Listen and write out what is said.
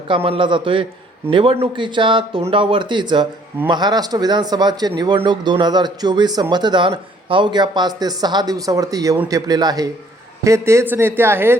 धक्का मानला जातोय. निवडणुकीच्या तोंडावरतीच महाराष्ट्र विधानसभाचे निवडणूक 2024 मतदान अवघ्या 5 ते 6 दिवसावरती येऊन ठेपलेलं आहे. हे तेच नेते आहेत.